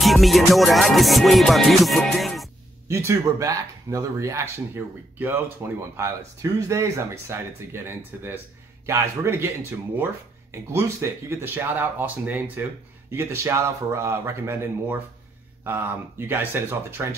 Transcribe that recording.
Keep me in order, I get swayed by beautiful things. YouTube, we're back. Another reaction. Here we go. 21 Pilots Tuesdays. I'm excited to get into this. Guys, we're going to get into Morph and Gluestick. You get the shout out. Awesome name, too. You get the shout out for recommending Morph. You guys said it's off the trenches.